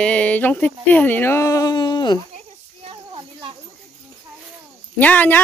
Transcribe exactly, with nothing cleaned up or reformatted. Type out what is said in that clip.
Trong thích tiền này nó. Nhà nhà.